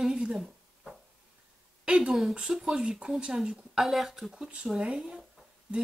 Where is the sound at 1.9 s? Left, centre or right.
Centre.